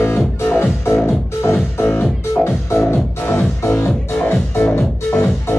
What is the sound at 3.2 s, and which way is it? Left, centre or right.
Music, left.